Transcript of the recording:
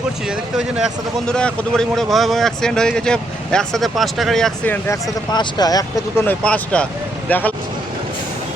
করছি, দেখতে পাচ্ছেন একসাথে বন্ধুরা কদুবাড়ি মোড়ে ভয়াবহ অ্যাক্সিডেন্ট হয়ে গেছে। একসাথে 5টা গাড়ি অ্যাক্সিডেন্ট, একসাথে 5টা, একটা দুটো নয় 5টা। দেখা।